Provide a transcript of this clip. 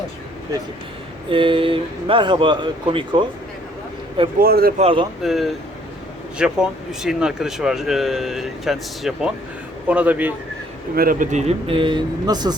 Peki. Merhaba Komiko. Bu arada pardon, Japon Hüseyin'in arkadaşı var. Kendisi Japon. Ona da bir merhaba diyelim. Nasılsın?